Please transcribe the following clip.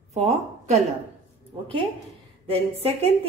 for color. Okay. Then second thing.